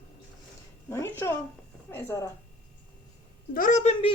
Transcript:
Ну нічого, ми зараз доробимо.